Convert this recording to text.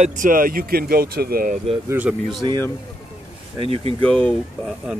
But you can go to there's a museum, and you can go on.